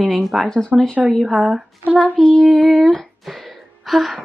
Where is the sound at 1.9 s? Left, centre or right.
Right.